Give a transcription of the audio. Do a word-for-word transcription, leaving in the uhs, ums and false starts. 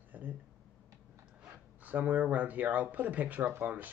Is that it? Somewhere around here. I'll put a picture up on the